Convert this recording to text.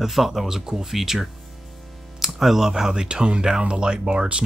I thought that was a cool feature. I love how they toned down the Lightbar. It's